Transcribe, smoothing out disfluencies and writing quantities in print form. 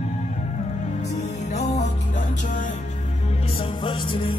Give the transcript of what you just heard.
See, you don't walk, you don't try. Some voice to the.